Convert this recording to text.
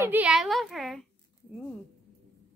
I love her.